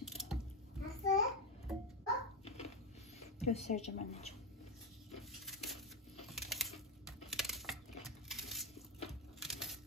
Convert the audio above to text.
Nasıl? Göstereceğim anneciğim.